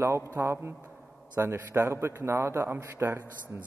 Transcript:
Geglaubt haben, seine Sterbegnade am stärksten.